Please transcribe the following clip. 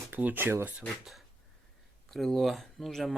Получилось. От крило, ну, вже.